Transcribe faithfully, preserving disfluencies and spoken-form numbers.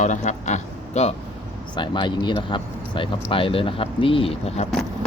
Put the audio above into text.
นะครับอ่ะก็ใส่มาอย่างนี้นะครับ ใส่เข้าไปเลยนะครับ นี่นะครับ